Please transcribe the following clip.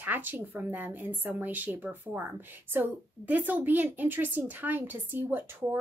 Detaching from them in some way, shape, or form. So this will be an interesting time to see what